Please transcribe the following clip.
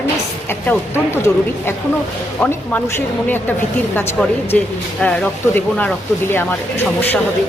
একটা অত্যন্ত জরুরি। এখনও অনেক মানুষের মনে একটা ভীতির কাজ করে যে রক্ত দেব না, রক্ত দিলে আমার সমস্যা হবে।